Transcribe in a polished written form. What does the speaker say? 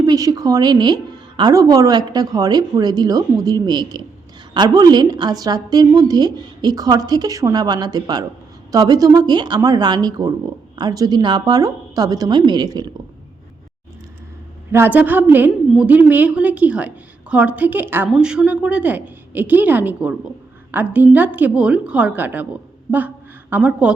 বেশি খড় এনে আরও বড় একটা ঘরে ভরে দিল মুদির মেয়েকে আর বললেন, আজ রাতের মধ্যে এই খড় থেকে সোনা বানাতে পারো তবে তোমাকে আমার রানী করব, আর যদি না পারো তবে তোমায় মেরে ফেলবো। রাজা ভাবলেন, মুদির মেয়ে হলে কি হয়, খড় থেকে এমন সোনা করে দেয়, একেই রানী করব। আর দিনরাত কেবল খড় কাটাবো। বাহ, আমার কত